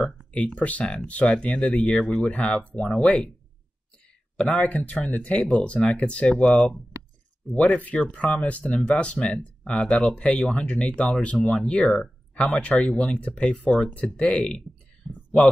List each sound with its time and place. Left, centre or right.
0.6 s speech: centre
4.4 s speech: centre
4.6 s speech: left
15.0 s a sound: centre